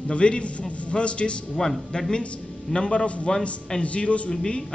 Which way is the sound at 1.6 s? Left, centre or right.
Centre.